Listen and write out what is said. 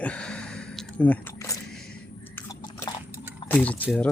പിന്നെ തിരിച്ചേറെ.